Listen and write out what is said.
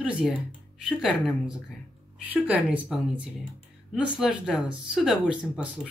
Друзья, шикарная музыка, шикарные исполнители. Наслаждалась, с удовольствием послушала.